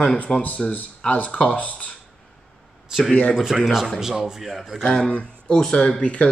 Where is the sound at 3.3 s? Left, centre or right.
Centre.